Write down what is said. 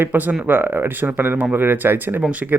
5% additional panel মামলাকারীরা চাইছেন এবং সেক্ষেত্রে।